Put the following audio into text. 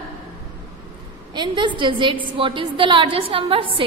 In this digits, what is the largest number? 6.